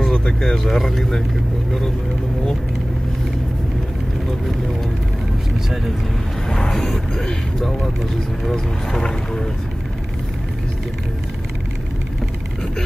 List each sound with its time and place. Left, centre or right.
0.1 s a sound: centre
0.7 s speech: centre
6.5 s speech: centre